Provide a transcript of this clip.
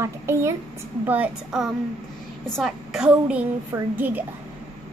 Like ant, but it's like coding for giga.